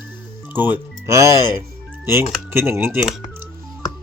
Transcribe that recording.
กูเฮ้ยจริง คิดอย่างนี้จริง